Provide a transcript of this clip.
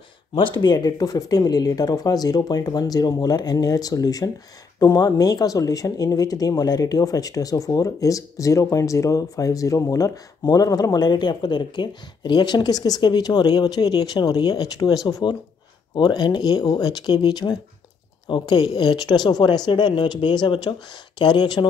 Must be added to 50 milliliter of a 0.10 molar NaOH solution to make a solution in which the molarity of H2SO4 is 0.050 molar. Molar मतलब molarity आपको दे रखी है। Reaction किस किस के बीच में हो रही है बच्चों? ये रिएक्शन हो रही है H2SO4 और NaOH के बीच में। Okay, H2SO4 acid है, NaOH base है बच्चों। क्या रिएक्शन?